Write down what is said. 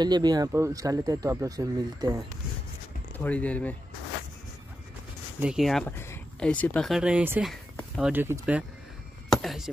चलिए अभी यहाँ पर उचका लेते हैं, तो आप लोग से मिलते हैं थोड़ी देर में। देखिए यहाँ पर ऐसे पकड़ रहे हैं इसे, और जो कि इस पर ऐसे।